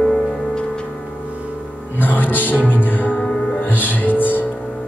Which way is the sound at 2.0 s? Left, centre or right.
Left.